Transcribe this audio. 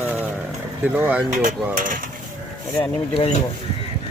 Kilo 500 ரூபா. சரியா, நிமித்தி வைங்க.